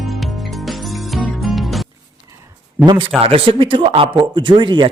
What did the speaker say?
નમસ્કાર દર્શક મિત્રો, આપ જોઈ રહ્યા